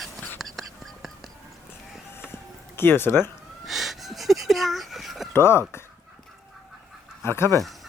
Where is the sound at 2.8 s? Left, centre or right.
Left.